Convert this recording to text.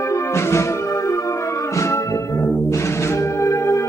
(no speech)